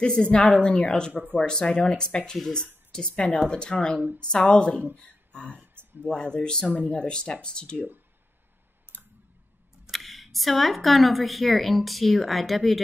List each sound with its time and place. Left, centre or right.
0.0 s a woman's voice: centre
8.9 s clicking: left
9.8 s speech: centre